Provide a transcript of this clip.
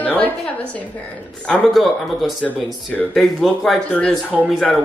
They look like they have the same parents. I'm gonna go siblings too. They look like they're just homies at a